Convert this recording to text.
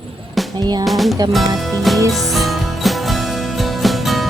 Ayan, kamatis.